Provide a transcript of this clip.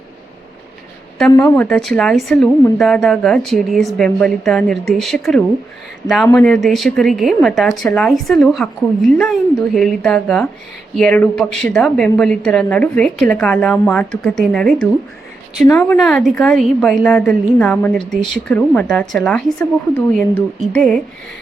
ತಮ್ಮ ಮತ ಚಲಾಯಿಸಲು ಮುಂದಾದಾಗ ಜೆಡಿಎಸ್ ಬೆಂಬಲಿತ ನಿರ್ದೇಶಕರು ನಾಮನಿರ್ದೇಶಕರಿಗೆ ಮತ ಚಲಾಯಿಸಲು ಹಕ್ಕು ಇಲ್ಲ ಎಂದು ಹೇಳಿದಾಗ ಎರಡೂ ಪಕ್ಷದ ಬೆಂಬಲಿತರ ನಡುವೆ ಕೆಲಕಾಲ ಮಾತುಕತೆ ನಡೆದು ಚುನಾವಣಾ ಅಧಿಕಾರಿ ಬೈಲಾದಲ್ಲಿ ನಾಮನಿರ್ದೇಶಕರು ಮತ ಚಲಾಯಿಸಬಹುದು ಎಂದು ಇದೇ.